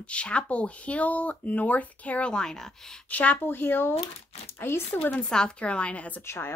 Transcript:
Chapel Hill, North Carolina. Chapel Hill, I used to live in South Carolina as a child.